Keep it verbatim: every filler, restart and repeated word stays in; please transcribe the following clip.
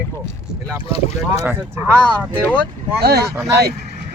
એટલે આપણો બુલેટ દસ જ છે. હા, તેવો જ.